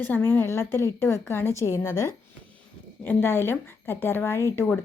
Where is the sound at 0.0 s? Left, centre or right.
Left.